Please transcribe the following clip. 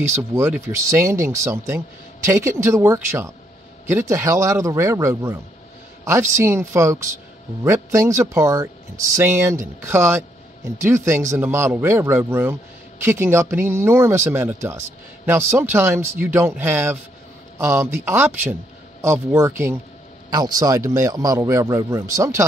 Piece of wood, if you're sanding something, take it into the workshop. Get it the hell out of the railroad room. I've seen folks rip things apart and sand and cut and do things in the model railroad room, kicking up an enormous amount of dust. Now, sometimes you don't have the option of working outside the model railroad room. Sometimes